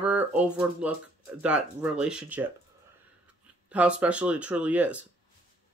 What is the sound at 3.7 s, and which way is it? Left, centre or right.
Speech, centre.